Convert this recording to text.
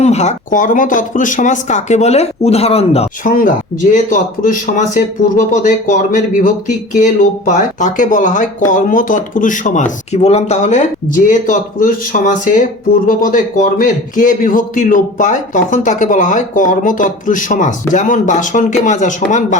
ভাগ। কর্ম তৎপুরুষ সমাস কাকে বলে? উদাহরণ দাও। সংজ্ঞা: যে তৎপুরুষ সমাসের পূর্বপদে কর্মের বিভক্তি কে লোপ পায় তাকে বলা হয় কর্ম তৎপুরুষ সমাস। কি বললাম তাহলে? যে তৎপুরুষ সমাসে পূর্বপদে কর্মের কে বিভক্তি লোপ পায় তখন তাকে বলা হয় কর্ম তৎপুরুষ সমাস। যেমন বাসনকে মাজা সমান।